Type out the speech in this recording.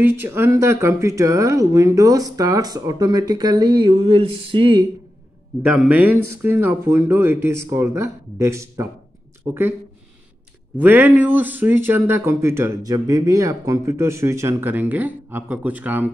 Switch on the computer, Windows starts automatically. You will see the main screen of Windows. It is called the desktop. Okay. When you switch on the computer, जब भी आप computer switch on करेंगे, आपका कुछ काम।